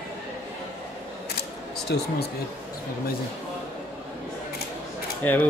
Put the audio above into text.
Still smells good. Smells amazing. Yeah, we'll